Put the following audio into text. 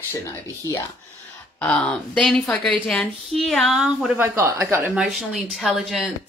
Over here. Then if I go down here, what have I got? I got emotional intelligence.